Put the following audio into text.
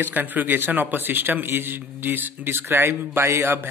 Configuration of a system is described by a